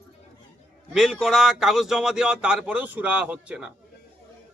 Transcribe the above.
Mail করা, কাগজ জমা দেওয়া, তারপরেও সুরাহা হচ্ছে না।